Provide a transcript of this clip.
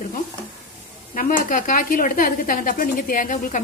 நம்ம 1/4 கிலோ எடுத்து அதுக்கு தகுந்தாப்புல நீங்கள் தேங்காய் உங்களுக்கு.